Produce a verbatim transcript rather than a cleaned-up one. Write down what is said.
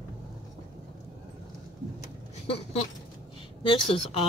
This is